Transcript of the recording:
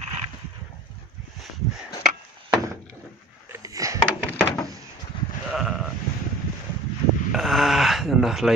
Enda.